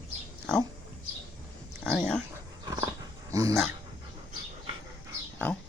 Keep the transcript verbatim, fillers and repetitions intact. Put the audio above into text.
เอา เอานี่เอา น่ะ เอา